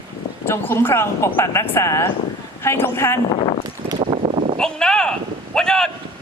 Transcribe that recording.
จงคุ้มครองปกปักรักษาให้ทุกท่าน ตรงหน้าวันยาต